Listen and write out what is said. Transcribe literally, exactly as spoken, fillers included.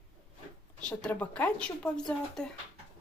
Ще треба кетчупа взяти.